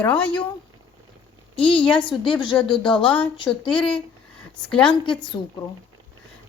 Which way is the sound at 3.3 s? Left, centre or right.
Centre.